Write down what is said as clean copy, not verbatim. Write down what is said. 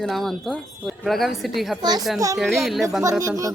ನಾವಂತೂ. ಬೆಳಗಾವಿ ಸಿಟಿಗೆ ಹತ್ರ ಐತೆ ಅಂತೇಳಿ ಇಲ್ಲೇ ಬಂದ್ರತಂತ.